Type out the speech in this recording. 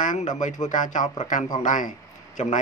ងដើម្បីធ្វើការចោទប្រកាន់ផងដែរ។ ចំណែក